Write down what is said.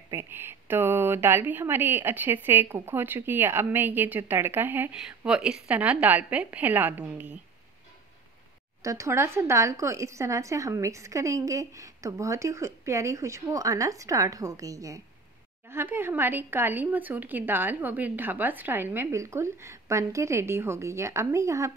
पे। तो दाल भी हमारी अच्छे से कुक हो चुकी है। अब मैं ये जो तड़का है वो इस तरह दाल पे फैला दूंगी। तो थोड़ा सा दाल को इस तरह से हम मिक्स करेंगे तो बहुत ही प्यारी खुशबू आना स्टार्ट हो गई है। यहाँ पे हमारी काली मसूर की दाल वो भी ढाबा स्टाइल में बिल्कुल बन के रेडी हो गई है। अब मैं यहाँ।